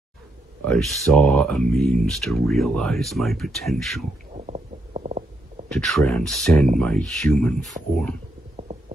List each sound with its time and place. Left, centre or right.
0.7 s speech: centre
4.5 s stomach rumble: right
5.7 s speech: centre
8.5 s stomach rumble: right